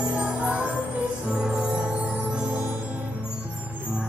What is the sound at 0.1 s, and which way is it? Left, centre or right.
Music, right.